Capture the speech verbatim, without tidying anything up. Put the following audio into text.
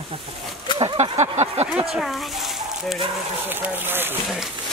I tried. Dude, that makes me so proud of Marcus.